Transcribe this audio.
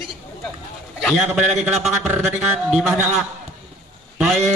Ya, kembali lagi ke lapangan pertandingan di mana poin.